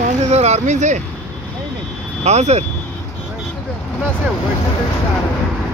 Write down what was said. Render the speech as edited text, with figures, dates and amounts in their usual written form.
कहाँ से sir? Army से? नहीं। हाँ सर। वैष्णो देवी से आ रहे हैं।